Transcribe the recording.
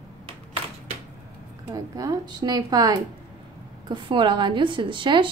רגע, 2 פאי כפול הרדיוס, שזה 6.